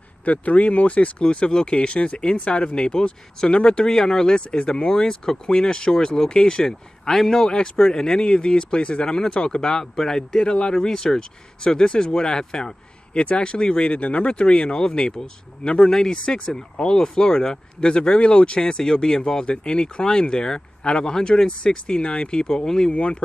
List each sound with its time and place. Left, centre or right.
0.2 s speech: left
1.2 s a man's voice: left